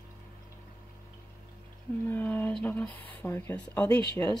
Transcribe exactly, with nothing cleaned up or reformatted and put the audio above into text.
No, it's not gonna focus. Oh, there she is.